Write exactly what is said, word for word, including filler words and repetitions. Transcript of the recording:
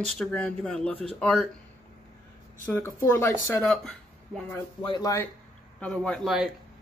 Instagram. You're gonna love his art. So like a four light setup, one white light, another white light.